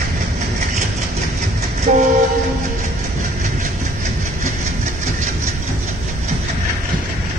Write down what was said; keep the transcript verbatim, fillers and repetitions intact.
(no speech)